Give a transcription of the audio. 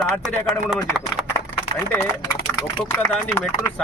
Archery academy కూడా మనం చేస్తున్నాం. అంటే ఒక్కొక్క దాన్ని మెట్లు.